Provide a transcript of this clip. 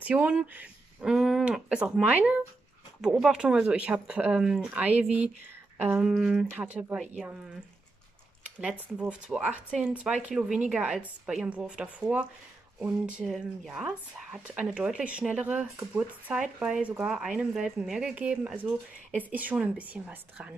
Ist auch meine Beobachtung. Also ich habe Ivy hatte bei ihrem letzten Wurf 2018 2 Kilo weniger als bei ihrem Wurf davor. Und ja, es hat eine deutlich schnellere Geburtszeit bei sogar einem Welpen mehr gegeben. Also es ist schon ein bisschen was dran.